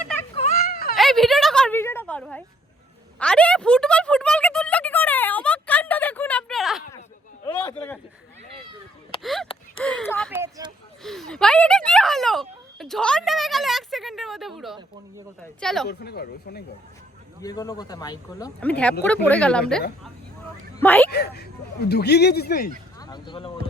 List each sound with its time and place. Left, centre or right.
0.3 s a sound: left
0.9 s a sound: centre
7.4 s a sound: centre
9.2 s a sound: centre
9.8 s speech: centre
10.3 s speech: centre
11.0 s speech: centre
15.9 s speech: left
17.4 s a man's voice: centre
20.8 s a man's voice: centre
21.1 s speech: left
23.0 s speech: centre